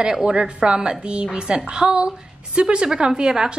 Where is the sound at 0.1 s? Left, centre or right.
Right.